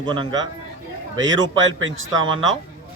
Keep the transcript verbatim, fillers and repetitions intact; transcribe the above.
అనుగుణంగా వెయ్యి రూపాయలు పెంచుతామన్నాం.